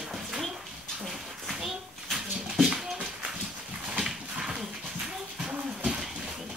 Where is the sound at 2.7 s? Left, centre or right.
Right.